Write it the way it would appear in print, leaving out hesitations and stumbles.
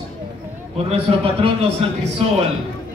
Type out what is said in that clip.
Por nuestro patrono San Cristóbal.